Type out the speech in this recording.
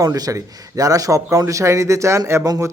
কাউন্টের শাড়ি। যারা সব কাউন্টের শাড়ি নিতে চান এবং।